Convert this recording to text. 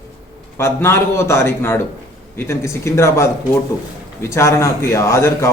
14వ తారీఖు నాడు ఇతనికి సికింద్రాబాద్ కోర్టు విచారణకి హాజరు.